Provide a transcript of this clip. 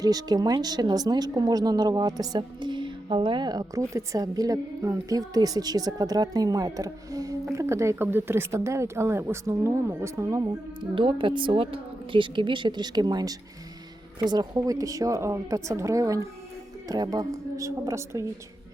Трішки менше, на знижку можна нарватися, але крутиться біля 500 за квадратний метр. Наприклад, деяка буде 309, але в основному до 500, трішки більше, трішки менше. Розраховуйте, що 500 гривень треба. Швабра стоїть.